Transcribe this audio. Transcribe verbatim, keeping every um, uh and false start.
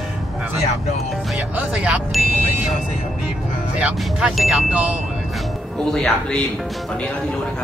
สยามดอ สยามเออสยามดรีม สยามดรีมครับ สยามดรีมค่ายสยามดอลนะครับ วงสยามดรีมตอนนี้เท่าที่รู้นะครับ